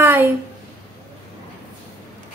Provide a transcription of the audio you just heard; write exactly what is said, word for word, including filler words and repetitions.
Bye.